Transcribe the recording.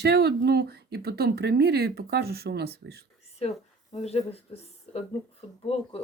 Ще одну, і потім примірюю і покажу, що у нас вийшло. Все, ми вже одну футболку.